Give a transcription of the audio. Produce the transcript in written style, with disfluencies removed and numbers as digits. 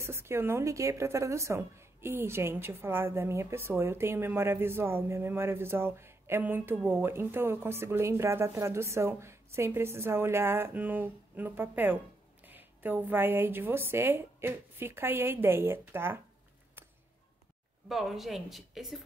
Que eu não liguei pra tradução. E, gente, eu falar da minha pessoa, eu tenho memória visual, minha memória visual é muito boa, então eu consigo lembrar da tradução sem precisar olhar no papel. Então, vai aí de você, fica aí a ideia, tá? Bom, gente, esse foi